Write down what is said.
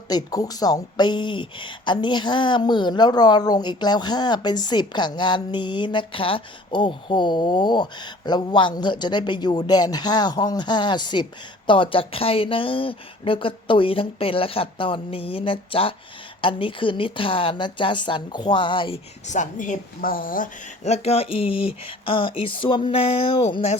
ติดคุก2 ปี อันนี้50,000แล้วรอลงอีกแล้ว5เป็น10ค่ะงานนี้นะคะ โอ้โห ระวังเหอะจะได้ไปอยู่แดน5ห้อง50ต่อจากใครนะแล้วก็ตุยทั้งเป็นแล้วค่ะตอนนี้นะจ๊ะ อันนี้คือนิทานนะจ๊ะสันควาย สันเห็บหมา แล้วก็อีส้วมเน่านะ